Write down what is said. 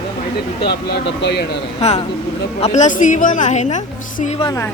माहिती आहे कुठं आपला डब्बा येणार आहे. हां. तो पूर्णपणे आपला C1 आहे ना, C1 आहे.